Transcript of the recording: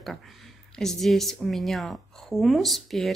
Здесь у меня хумус, перец.